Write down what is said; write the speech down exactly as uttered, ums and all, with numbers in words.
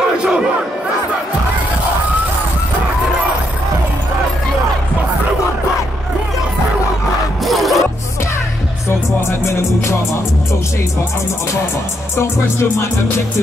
So far had minimal drama, close shave, but I'm not a barber. Don't question my objective.